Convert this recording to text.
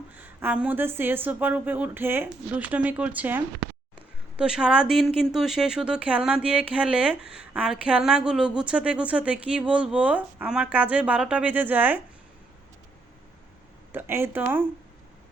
আর মুদাসসির সোফার উপরে উঠে দুষ্টুমি করছে। তো সারাদিন কিন্তু সে শুধু খেলনা দিয়ে খেলে, আর খেলনাগুলো গুছাতে গুছাতে কি বলবো আমার কাজের 12টা বেজে যায়। তো এই তো।